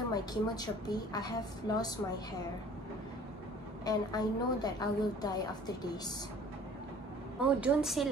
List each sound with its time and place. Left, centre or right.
0.1 s a woman's voice: centre
3.8 s a woman's voice: centre
7.4 s a woman's voice: centre